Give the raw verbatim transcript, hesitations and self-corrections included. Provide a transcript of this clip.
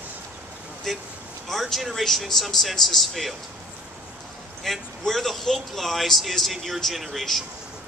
That our generation, in some sense, has failed. And where the hope lies is in your generation.